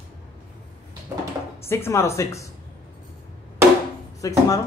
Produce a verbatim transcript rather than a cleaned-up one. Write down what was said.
Six मारो, six six मारो।